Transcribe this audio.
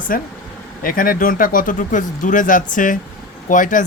এখানে ড্রোনটা কতটুকু দূরে যাচ্ছে, কয়টা।